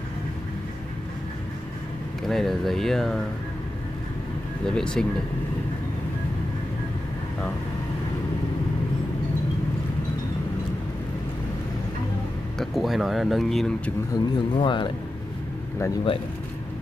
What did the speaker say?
Cái này là giấy vệ sinh này. Đó. Các cụ hay nói là nâng như nâng trứng, hứng như hứng hoa đấy, là như vậy đấy.